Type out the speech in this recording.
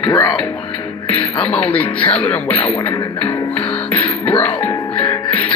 Bro, I'm only telling them what I want them to know. Bro.